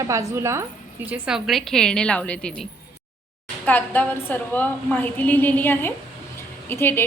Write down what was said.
बाजूला तिचे सगळे खेळणे लावले तिने. कागदावर सर्व माहिती लिहिलेली आहे. इथे.